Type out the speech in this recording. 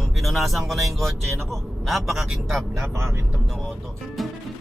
Pinunasan ko na yung kotse, nako, napakakintab, napakakintab ng auto.